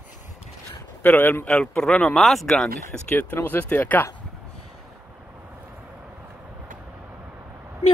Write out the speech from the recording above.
Pero el problema más grande es que tenemos este acá.